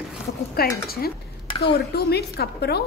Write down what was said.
இப்போ குக் ஆயிடுச்சு. ஸோ ஒரு 2 மினிட்ஸ்க்கு அப்புறம்.